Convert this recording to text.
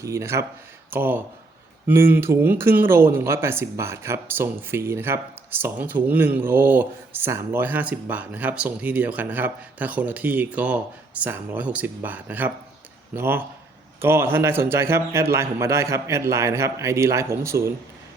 นะครับ ก็ 1 ถุงครึ่งโล180 บาทครับ ส่งฟรีนะครับ 2 ถุง 1 โล 350 บาทนะครับ ส่งที่เดียวกันนะครับ ถ้าคนละที่ก็ 360 บาทนะครับเนาะก็ท่านใดสนใจครับ add ไลน์ผมมาได้ครับ add ไลน์นะครับ ID ไลน์ผม0